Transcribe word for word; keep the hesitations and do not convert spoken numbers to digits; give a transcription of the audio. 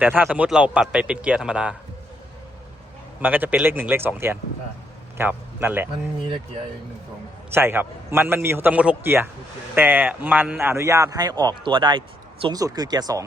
แต่ถ้าสมมติเราปัดไปเป็นเกียร์ธรรมดา มันก็จะเป็นเลขหนึ่งเลขสองแทน ใช่ ครับ นั่นแหละ มันมีแต่เกียร์เองหนึ่งสอง ใช่ครับ มันมันมีทั้งหมดหกเกียร์ แต่มันอนุญาตให้ออกตัวได้สูงสุดคือเกียร์สอง